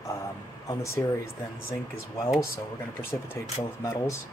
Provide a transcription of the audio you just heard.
on the series than zinc as well, so we're going to precipitate both metals.